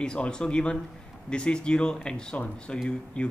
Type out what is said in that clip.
Is also given, this is 0 and so on. So you